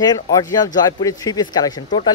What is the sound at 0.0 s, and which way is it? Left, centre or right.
Speech, centre.